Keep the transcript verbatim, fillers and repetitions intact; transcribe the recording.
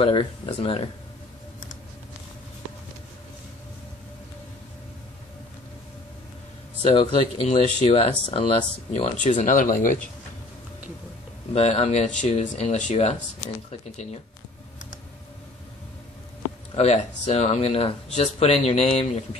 Whatever, doesn't matter. So click English U S unless you want to choose another language. Keyboard. But I'm gonna choose English U S and click continue. Okay, so I'm gonna just put in your name, your computer.